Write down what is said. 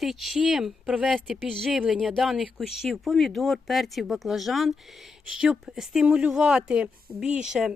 Чим провести підживлення даних кущів помідор, перців, баклажан, щоб стимулювати більше.